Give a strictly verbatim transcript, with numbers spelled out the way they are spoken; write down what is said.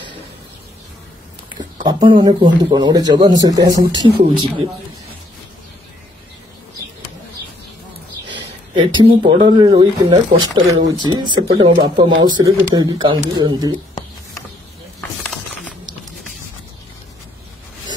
ଆପଣମାନେ କୁହନ୍ତୁ, କଣ ଗୋଟେ ଯବାନ ସହିତ ଏହା ସବୁ ଠିକ ହଉଛି କି? ଏଠି ମୁଁ ବର୍ଡରରେ ରହିକିନା କଷ୍ଟରେ ରହୁଛି, ସେପଟେ ମୋ ବାପା ମା ଅସୁରକ୍ଷିତ ହେଇକି କାନ୍ଦୁଛନ୍ତି।